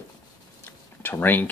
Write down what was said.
Terrain.